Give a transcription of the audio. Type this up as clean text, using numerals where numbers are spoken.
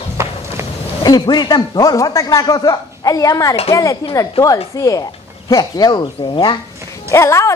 એલી ભૂરી, તમે ઢોલ હોતક રાખો છો? એલી અમારે પહેલેથી જ ઢોલ છે. હે, કેવું છે હે? એ લાવો.